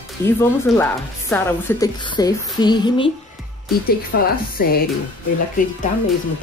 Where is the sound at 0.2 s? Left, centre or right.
Centre.